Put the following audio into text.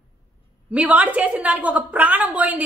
మీ వాడు చేసిన దానికి ఒక ప్రాణం పోయింది.